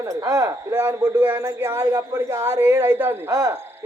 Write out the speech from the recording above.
పిల్లగాని బొడ్డు పోయానికి ఆడికి అప్పటికి 6-7 అవుతుంది.